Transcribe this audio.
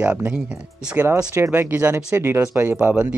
नहीं है। इसके अलावा स्टेट बैंक की जानिब से डीलर्स पर यह पाबंदी।